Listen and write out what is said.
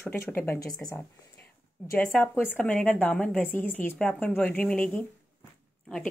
छोटे छोटे बंचेस के साथ। जैसा आपको इसका मिलेगा दामन, वैसी ही स्लीव्स पे आपको एम्ब्रॉयडरी मिलेगी।